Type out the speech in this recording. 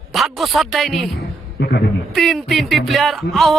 ভাগ্য সাথ দেয়নি। তিনটি প্লেয়ার।